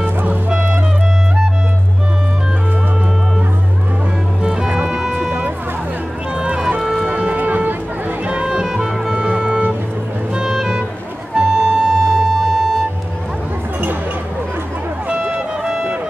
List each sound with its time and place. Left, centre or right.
0.0 s music: right
0.5 s music: right
4.4 s music: centre
6.3 s boat: centre
6.8 s music: centre
7.1 s music: right
7.3 s music: right
8.3 s music: centre
11.3 s music: right
15.6 s music: centre